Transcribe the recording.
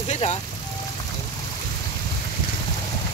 Feet hả?